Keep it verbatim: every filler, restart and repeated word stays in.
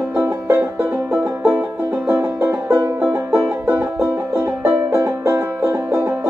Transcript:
(no speech)